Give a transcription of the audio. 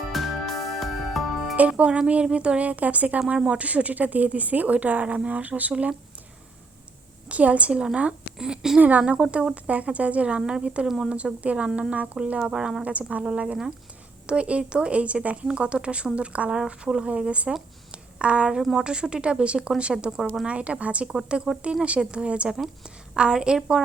এরপর আমি এর ভিতরে ক্যাপসিকাম আর মটরশুঁটিটা দিয়ে দিছি, ওইটা আর আমি আসলে খেয়াল ছিল না। রান্না করতে করতে দেখা যায় যে রান্নার ভিতরে মনোযোগ দিয়ে রান্না না করলে আবার আমার কাছে ভালো লাগে না। তো এই যে দেখেন কতটা সুন্দর কালারফুল হয়ে গেছে। আর মটরশুঁটিটা বেশিক্ষণ সেদ্ধ করব না, এটা ভাজি করতে করতেই না সেদ্ধ হয়ে যাবে। আর এরপর।